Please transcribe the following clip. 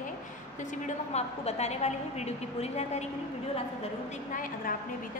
है। तो इसी वीडियो में हम आपको बताने वाले हैं। वीडियो की पूरी जानकारी के लिए वीडियो लास्ट ज़रूर देखना है। अगर आपने अभी तक